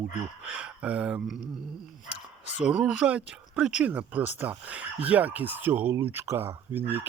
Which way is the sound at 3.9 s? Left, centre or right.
Right.